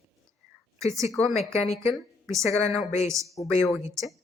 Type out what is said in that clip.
Physico mechanical വിശകലനം ഉപയോഗിച്ച്.